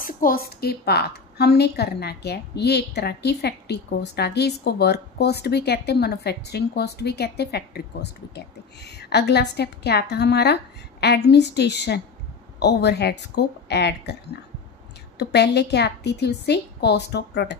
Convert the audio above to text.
Cost के बाद हमने करना क्या है, ये एक तरह की फैक्ट्री कॉस्ट आ गई। इसको वर्क कॉस्ट भी कहते हैं, मैन्युफैक्चरिंग कॉस्ट भी कहते हैं, फैक्ट्री कॉस्ट भी कहते हैं। अगला स्टेप क्या था हमारा, एडमिनिस्ट्रेशन ओवरहेड्स को ऐड करना। तो पहले क्या आती थी उससे, cost of production.